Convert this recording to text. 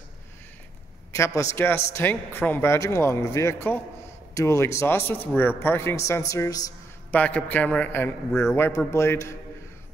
Capless gas tank, chrome badging along the vehicle, dual exhaust with rear parking sensors, backup camera and rear wiper blade.